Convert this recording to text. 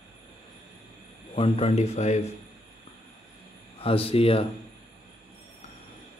125, Asia.